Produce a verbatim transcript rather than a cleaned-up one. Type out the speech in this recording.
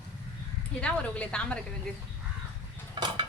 இதான் ஒரு உங்களை தாமரை கிழங்கு.